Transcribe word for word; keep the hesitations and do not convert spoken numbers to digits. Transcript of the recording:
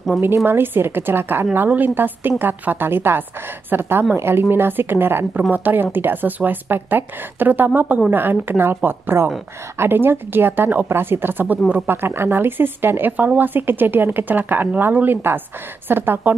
Meminimalisir kecelakaan lalu lintas tingkat fatalitas, serta mengeliminasi kendaraan bermotor yang tidak sesuai spektek, terutama penggunaan knalpot brong. Adanya kegiatan operasi tersebut merupakan analisis dan evaluasi kejadian kecelakaan lalu lintas, serta